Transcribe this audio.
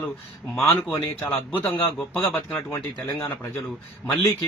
మానుకొని చాలా అద్భుతంగా గొప్పగా బతికినటువంటి తెలంగాణ ప్రజలు మళ్ళీ.